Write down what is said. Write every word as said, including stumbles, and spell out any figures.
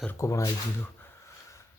તડકો પણ આવી ગયો.